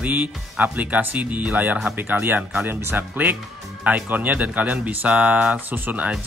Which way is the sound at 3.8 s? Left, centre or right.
Right.